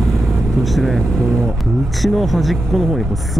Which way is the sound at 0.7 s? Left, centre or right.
Centre.